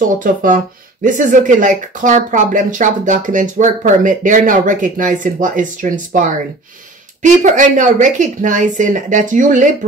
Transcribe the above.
Sort of a, this is looking like car problem, travel documents, work permit. They're now recognizing what is transpiring. People are now recognizing that you Libra.